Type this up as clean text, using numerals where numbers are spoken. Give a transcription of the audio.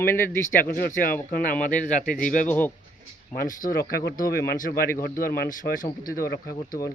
গভর্নমেন্টের দৃষ্টি আকর্ষণ করছে এখন আমাদের যাতে যেভাবে হোক মানুষ তো রক্ষা করতে হবে, মানুষের বাড়ি ঘর দুয়ার, মানুষ সহায় সম্পত্তি তো রক্ষা করতে হবে।